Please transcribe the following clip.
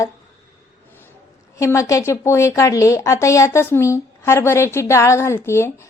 हे मक्याचे पोहे काढले. आता यातच मी हरभऱ्याची डाळ घालतीये.